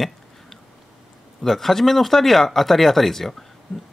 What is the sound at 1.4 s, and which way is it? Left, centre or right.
Speech, centre.